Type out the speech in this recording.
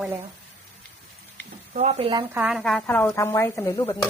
ไว้แล้ว เพราะว่าเป็นร้านค้านะคะ ถ้าเราทำไว้สำเร็จรูปแบบนี้